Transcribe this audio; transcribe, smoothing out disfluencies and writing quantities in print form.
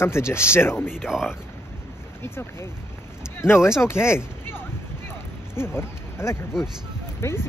Something just shit on me, dog. It's okay. No, it's okay. You know, I like her voice. Basically.